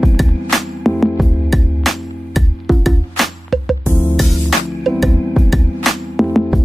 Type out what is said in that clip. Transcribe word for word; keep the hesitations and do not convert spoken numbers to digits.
(no speech)